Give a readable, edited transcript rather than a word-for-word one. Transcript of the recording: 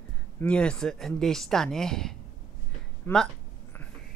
ニュースでしたね。ま。